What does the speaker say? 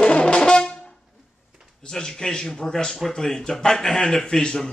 His education progressed quickly to bite the hand that feeds him.